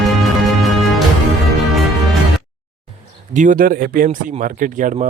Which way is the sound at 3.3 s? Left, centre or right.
Right.